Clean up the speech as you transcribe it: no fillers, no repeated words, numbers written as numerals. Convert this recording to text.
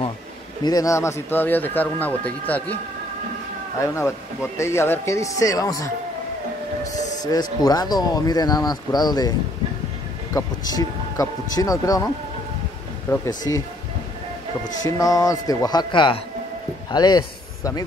Mire nada más, y todavía dejar una botellita aquí. Hay una botella, a ver qué dice. Vamos a... Es curado, mire nada más, curado de capuchino, creo, ¿no? Creo que sí. Capuchinos de Oaxaca. Ales, amigos.